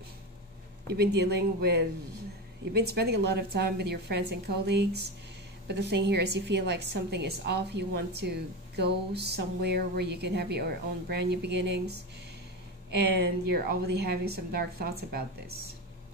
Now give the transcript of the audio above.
You've been spending a lot of time with your friends and colleagues, but the thing here is you feel like something is off. You want to go somewhere where you can have your own brand new beginnings, and you're already having some dark thoughts about this.